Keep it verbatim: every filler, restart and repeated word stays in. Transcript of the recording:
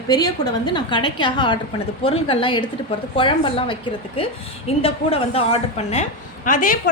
பெரிய கூடை வந்து நான் கடைக்காக ஆர்டர் பண்ணது. பொருள்கள்லாம் எடுத்துகிட்டு போகிறது, குழம்பெல்லாம் வைக்கிறதுக்கு இந்த கூடை வந்து ஆர்டர் பண்ணேன். அதே போல்.